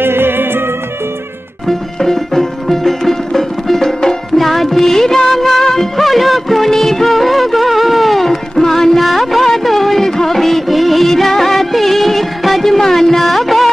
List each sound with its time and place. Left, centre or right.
0.0 s music: right
1.7 s music: centre
4.4 s music of bollywood: centre